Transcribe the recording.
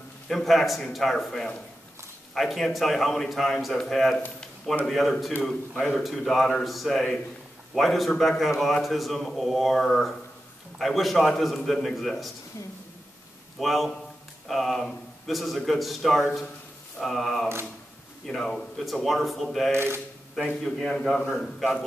Impacts the entire family. I can't tell you how many times I've had one of my other two daughters say, "Why does Rebecca have autism?" Or, "I wish autism didn't exist." Well, this is a good start. It's a wonderful day. Thank you again, Governor, and God bless.